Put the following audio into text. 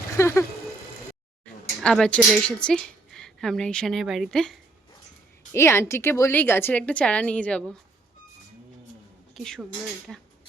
আবার চলে এসেছি আমরা ঈশানের বাড়িতে। এই আন্টিকে বলেই গাছের একটা চারা নিয়ে যাব। কি সুন্দর এটা।